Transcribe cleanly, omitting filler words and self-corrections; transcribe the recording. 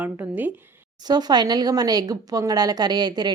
ఉంటుంది. సో ఫైనల్గా మన ఎగ్ పొంగడాల కర్రీ అయితే రెడీ.